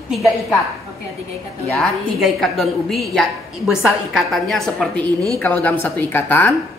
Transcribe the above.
3 ikat. Oke, 3 ikat daun ubi. Ya, 3 ikat daun ubi ya, besar ikatannya seperti ini kalau dalam satu ikatan.